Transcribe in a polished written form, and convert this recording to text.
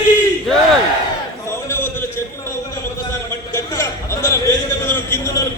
Sound చెట్టు ఒక్కసారి గట్టిగా అందరం వేదిక మీద కింద.